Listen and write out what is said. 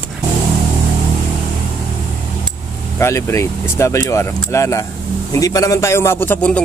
Calibrate, SWR, wala na. Hindi pa naman tayo umabot sa puntong